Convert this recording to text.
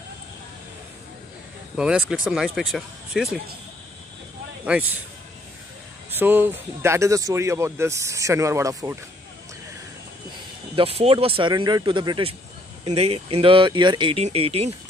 Bhavan has clicked some nice picture. Seriously. Nice. So that is the story about this Shaniwar Wada Fort. The fort was surrendered to the British in the year 1818.